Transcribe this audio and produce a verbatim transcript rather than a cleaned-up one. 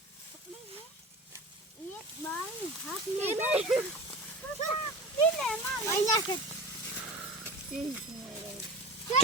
એક બાઈ હાથ.